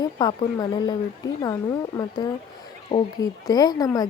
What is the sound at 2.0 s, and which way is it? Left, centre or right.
Speech, centre.